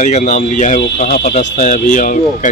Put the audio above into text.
का नाम लिया है, वो कहाँ पदस्थ है अभी और?